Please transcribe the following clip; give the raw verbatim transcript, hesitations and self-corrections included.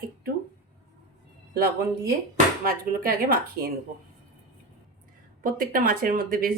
একটু লবণ দিয়ে মাছগুলোকে আগে মাখিয়ে নেব। প্রত্যেকটা মাছের মধ্যে বেশ।